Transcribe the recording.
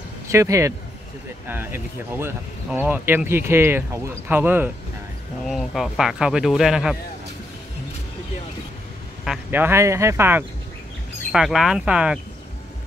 ชื่อเพจ ชื่อ MPK Power ครับ อ๋อ MPK Power Power ใช่ โอ้ก็ฝากเข้าไปดูด้วยนะครับ อ่ะ เดี๋ยวให้ฝากร้านฝาก